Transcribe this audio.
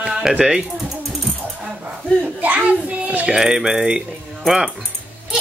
Eddie? Daddy. Let's get Amy. What?